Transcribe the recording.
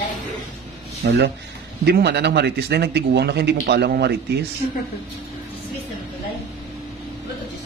Hala, hindi mo man anang marites dahil nagtiguang na hindi mo pa alam ang marites. Swiss naman tulay.